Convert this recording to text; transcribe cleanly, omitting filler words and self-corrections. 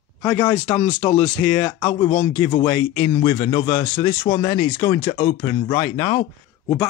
Hi guys, Dan's Dollars here, out with one giveaway, in with another. So this one then is going to open right now. We're back.